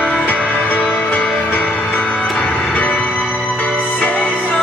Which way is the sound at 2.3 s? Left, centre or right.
Left.